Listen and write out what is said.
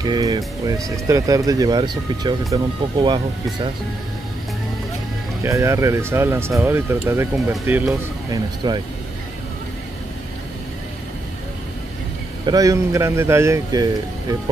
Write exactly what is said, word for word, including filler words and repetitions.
Que pues es tratar de llevar esos picheos que están un poco bajos quizás, que haya realizado el lanzador, y tratar de convertirlos en strike. Pero hay un gran detalle que es